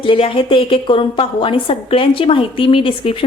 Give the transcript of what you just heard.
घेतलेले आहे ते एक एक करून पाहू आणि सगळ्यांची माहिती मी डिस्क्रिप्शन.